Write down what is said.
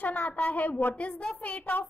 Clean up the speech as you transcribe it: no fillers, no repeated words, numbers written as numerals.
आता है, what is the fate of